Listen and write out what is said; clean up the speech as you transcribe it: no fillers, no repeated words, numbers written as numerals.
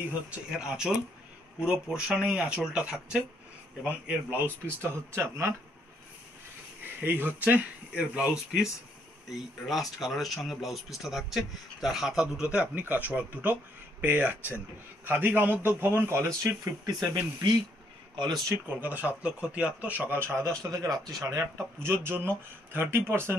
এই হচ্ছে এর আঁচল, পুরো পোর্শনেই আঁচলটা থাকছে। এবং এর ব্লাউজ পিসটা হচ্ছে আপনার, এই হচ্ছে এর ব্লাউজ পিস, এই রাস্ট কালারের সঙ্গে ব্লাউজ পিসটা থাকছে, যার হাতা দুটোতে আপনি কাচওয়ার্ক দুটো পেয়ে যাচ্ছেন। Khadi Gramodyog Bhavan, college street, 57B college street, Kolkata 7,00,073। সকাল 10:30 থেকে রাত্রি 8:30। পুজোর জন্য 30%